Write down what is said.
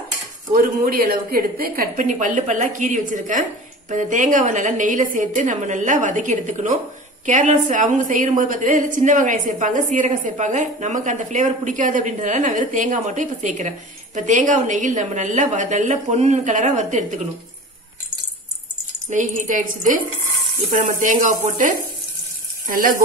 ஒரு மூடி அளவுக்கு எடுத்து கட் பண்ணி பல்லு பல்லா கீறி வச்சிருக்கேன். இப்ப இந்த தேங்காவை நல்லா நெய்யில சேர்த்து நம்ம நல்லா வதக்கி எடுத்துக்கணும். கேரளா அவங்க செய்யும் போது பாத்தீங்கன்னா சின்ன வெங்காயம் சேர்ப்பாங்க, சீரகம் சேர்ப்பாங்க. நமக்கு அந்த பிளேவர் பிடிக்காது அப்படின்றதுனால நான் வெறும் தேங்காய் மட்டும் இப்ப சேர்க்கிறேன். இப்ப தேங்காய் நெய்யில் நம்ம நல்லா நல்லா பொண்ணு கலரா வறுத்து எடுத்துக்கணும். நெய் ஹீட் ஆயிடுச்சுது. இப்ப நம்ம தேங்காவை போட்டு நல்லா